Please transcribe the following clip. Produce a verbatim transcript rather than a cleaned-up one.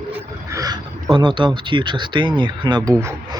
Воно там в тій частині набув.